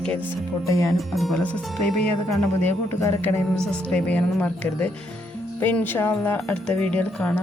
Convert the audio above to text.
ചെയ്ത് സപ്പോർട്ട് ചെയ്യാനും അതുപോലെ സബ്സ്ക്രൈബ് ചെയ്യാതെ കാണുന്ന പുതിയ കൂട്ടുകാരൊക്കെ ആണെങ്കിലും സബ്സ്ക്രൈബ് ചെയ്യാനൊന്നും മറക്കരുത്. അപ്പോൾ ഇൻഷാ അല്ലാ അടുത്ത വീഡിയോയിൽ കാണാം.